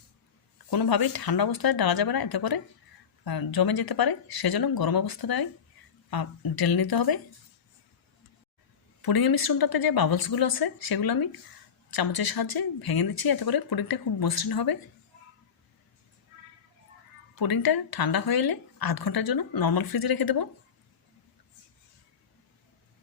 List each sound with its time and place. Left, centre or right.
0.7 s speech: left
9.0 s speech: left
17.4 s speech: left